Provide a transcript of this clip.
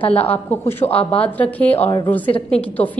ताला आपको खुश आबाद रखे और रोज़े रखने की तौफीक।